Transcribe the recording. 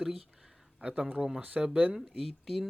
3 at ang Roma 7:18.